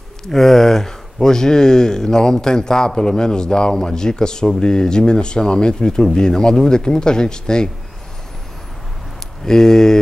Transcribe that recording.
Hoje nós vamos tentar, pelo menos, dar uma dica sobre dimensionamento de turbina. É uma dúvida que muita gente tem. E